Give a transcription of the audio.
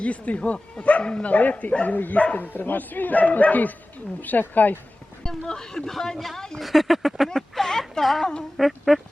Їсти його, от він налитий і його їсти не тримати. Такий вже кайф. Доганяє. Микита.